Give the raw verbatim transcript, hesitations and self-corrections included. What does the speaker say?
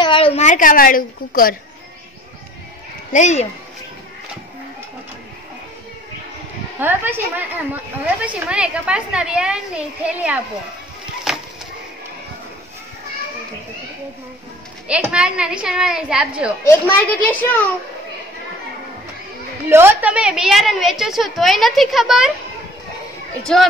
વાળું માર્કા વાળું કુકર લઈ લ્યો. હવે પછી હવે પછી મને કપાસના બિયારણની થેલી આપો. એક માર્ગના નિશાન વાળી જ આપજો. એક માર્ગ એટલે શું? લો, તમે બિયારણ વેચો છો તોય નથી ખબર? જો.